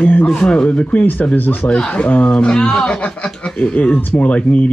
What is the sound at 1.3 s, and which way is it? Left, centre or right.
Speech, left.